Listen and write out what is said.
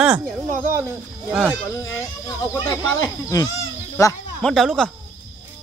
Là món đầu lúc à.